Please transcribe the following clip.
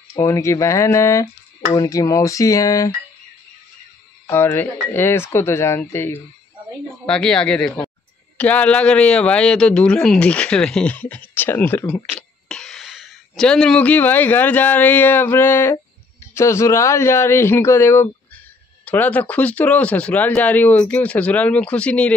वो उनकी बहन है, वो उनकी मौसी हैं, और ये इसको तो जानते ही हो। बाकी आगे देखो क्या लग रही है भाई, ये तो दुल्हन दिख रही है। चंद्रमुखी, चंद्रमुखी भाई घर जा रही है, अपने ससुराल जा रही है। इनको देखो, थोड़ा सा खुश तो रहो, ससुराल जा रही हो, क्यों ससुराल में खुशी नहीं रही।